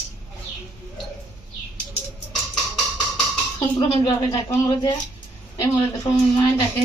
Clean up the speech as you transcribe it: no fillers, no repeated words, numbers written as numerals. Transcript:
প্রমিত বাপে ডাকে আমরা দিয়ে এমন প্রমিত মায় ডাকে।